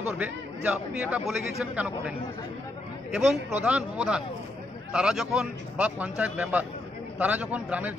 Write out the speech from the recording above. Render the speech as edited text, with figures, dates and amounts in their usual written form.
করবে যে আপনি এটা বলে গিয়েছেন, কেন করেননি? এবং প্রধান উপপ্রধান তারা যখন বা পঞ্চায়েত মেম্বার তারা যখন গ্রামের